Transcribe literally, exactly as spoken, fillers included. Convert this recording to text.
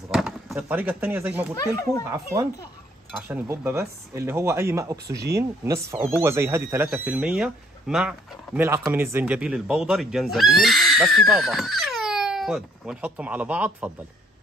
صغار. الطريقة الثانية زي ما قلت لكم، عفوا عشان البوبه بس، اللي هو اي ماء أكسجين نصف عبوة زي هذه ثلاثة في المية مع ملعقة من الزنجبيل البودر الجنزبيل بس يا بابا خد، ونحطهم على بعض. تفضل.